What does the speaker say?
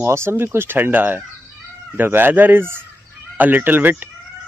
मौसम भी कुछ ठंडा है। The weather is a little bit।